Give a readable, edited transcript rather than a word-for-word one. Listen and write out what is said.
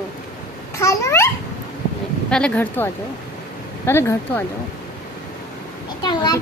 खा लूं मैं? पहले घर तो आ जाओ, पहले घर तो आ जाओ।